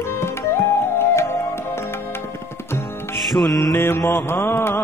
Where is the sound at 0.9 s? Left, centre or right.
Left.